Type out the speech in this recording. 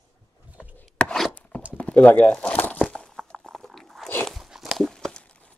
Good luck, guys.